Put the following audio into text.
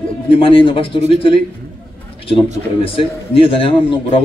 Внимание на вашите родители, ще нам допринесе. Ние да нямаме много работа.